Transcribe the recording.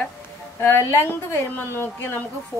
Length വരുമ്പോൾ നോക്കി നമുക്ക്.